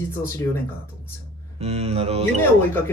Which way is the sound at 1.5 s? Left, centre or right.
Right.